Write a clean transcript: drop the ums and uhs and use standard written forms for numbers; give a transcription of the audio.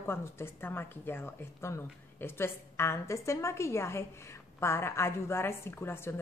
Cuando usted está maquillado. Esto no. Esto es antes del maquillaje para ayudar a la circulación.